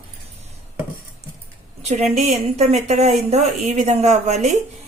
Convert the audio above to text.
చూడండి ఎంత మెత్తగా అయిందో, ఈ విధంగా అవ్వాలి.